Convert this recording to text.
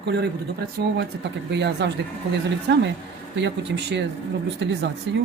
Кольори буду допрацьовувати, так якби я завжди, коли з олівцями, то я потім ще роблю стилізацію.